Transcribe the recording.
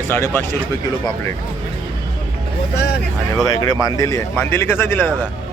550 रुपये किलो पापलेट. आणि बघा, इकडे मांदेली आहे. मांदेली कसा दिला दादा?